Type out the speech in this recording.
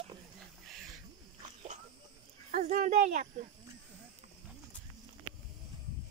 O zaman böyle yapayım.